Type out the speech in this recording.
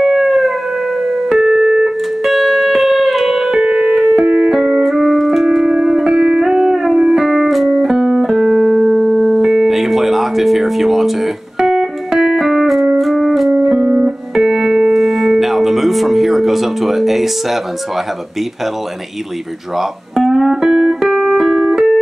Now you can play an octave here if you want to. Now the move from here goes up to an A7, so I have a B pedal and an E lever drop.